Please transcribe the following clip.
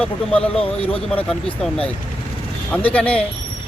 కుటుంబాలలో ఈరోజు మనకు కనిపిస్తూ ఉన్నాయి. అందుకనే.